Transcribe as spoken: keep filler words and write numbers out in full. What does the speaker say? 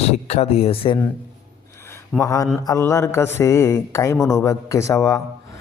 শিক্ষা দিয়েছেন মহান আল্লাহর কাছে কায়মনোবাক্যে চাওয়া।